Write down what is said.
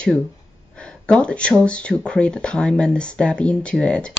2. God chose to create time and step into it.